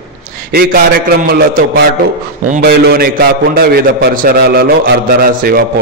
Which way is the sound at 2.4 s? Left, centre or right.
Right.